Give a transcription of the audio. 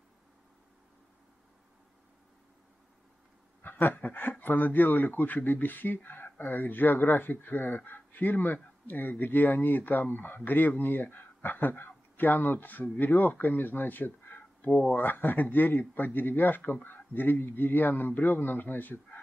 Понаделали кучу BBC, Geographic фильмы, где они там древние тянут веревками, значит, по деревяшкам, деревянным бревнам, значит.